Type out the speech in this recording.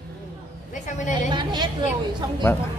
Lấy sang bên đây đấy. Bán hết rồi xong. Vâng.